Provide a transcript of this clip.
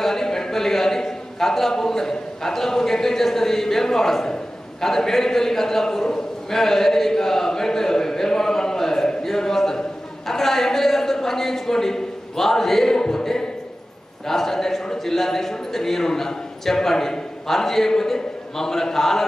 కానీ మెట్పల్లి కానీ కథలాపూర్ ఉన్నది. కథలాపూర్కి ఎక్కడి చేస్తుంది? వేములవాడ వస్తుంది. కదా మేడిపల్లి కథలాపూరు మేడిపల్లి వేములవాడ మండలం నియోజకవర్గం వస్తుంది. అక్కడ ఎమ్మెల్యే గారితో పని చేయించుకోండి. వారు చేయకపోతే రాష్ట్ర అధ్యక్షుడు, జిల్లా అధ్యక్షుడు, నేనున్నా చెప్పండి. పని చేయకపోతే మమ్మల్ని కాల.